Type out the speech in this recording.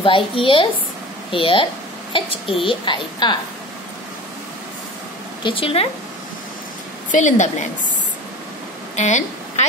Y-E-S, hair, H-A-I-R. Okay children, fill in the blanks. An